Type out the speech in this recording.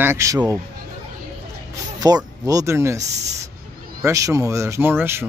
Actual Fort Wilderness restroom over there. There's more restrooms.